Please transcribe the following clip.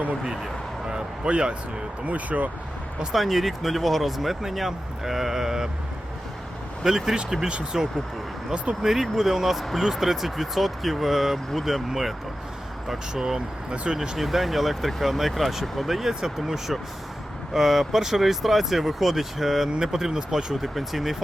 Електромобілі. Пояснюю, тому що останній рік нульового розмитнення, електрички більше всього купують. Наступний рік буде у нас плюс 30% буде мито. Так що на сьогоднішній день електрика найкраще продається, тому що перша реєстрація виходить, не потрібно сплачувати пенсійний фонд.